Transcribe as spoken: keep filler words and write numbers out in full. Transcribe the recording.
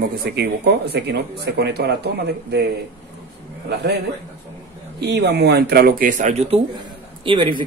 Que se equivocó, se, se conectó a la toma de, de las redes. Y vamos a entrar a lo que es al YouTube y verificar.